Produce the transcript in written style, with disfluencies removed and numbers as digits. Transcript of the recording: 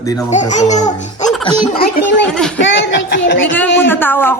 Di na magtatawa. I can, I can, I can, I can. Hindi ko alam kung natawa ako.